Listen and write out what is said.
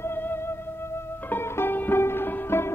(no speech)